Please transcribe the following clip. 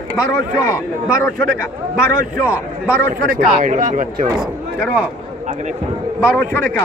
1200, 1200 টাকা, 1200, 1200 টাকা। বাচ্চা আছে। 13, 1200 টাকা।